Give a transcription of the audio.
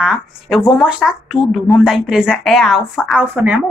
Eu vou mostrar tudo. O nome da empresa é Alfa. Alfa, né, amor?